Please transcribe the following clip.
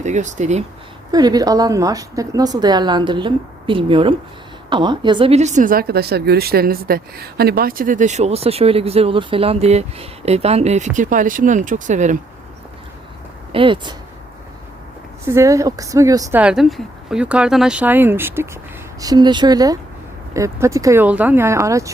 De göstereyim. Böyle bir alan var. Nasıl değerlendiririm bilmiyorum. Ama yazabilirsiniz arkadaşlar görüşlerinizi de. Hani bahçede de şu olsa şöyle güzel olur falan diye ben fikir paylaşımlarını çok severim. Evet. Size o kısmı gösterdim. O yukarıdan aşağı inmiştik. Şimdi şöyle patika yoldan, yani araç